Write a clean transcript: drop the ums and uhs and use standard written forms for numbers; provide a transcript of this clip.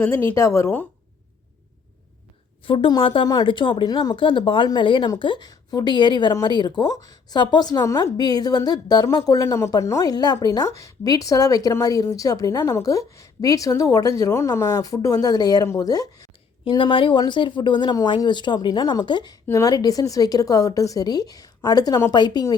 வந்து நீட்டாக வரும். ஃபுட்டு மாற்றாமல் அடித்தோம் அப்படின்னா நமக்கு அந்த பால் மேலேயே நமக்கு ஃபுட்டு ஏறி வர மாதிரி இருக்கும். சப்போஸ் நம்ம இது வந்து தர்மாக்கோலில் நம்ம பண்ணோம் இல்லை அப்படின்னா பீட்ஸ் எல்லாம் வைக்கிற மாதிரி இருந்துச்சு அப்படின்னா நமக்கு பீட்ஸ் வந்து உடஞ்சிரும் நம்ம ஃபுட்டு வந்து அதில் ஏறும்போது. இந்த மாதிரி one side food வந்து நம்ம வாங்கி வச்சிட்டோம் அப்படின்னா நமக்கு இந்த மாதிரி டிசைன்ஸ் வைக்கிறதுக்காகட்டும் சரி, அடுத்து நம்ம பைப்பிங்.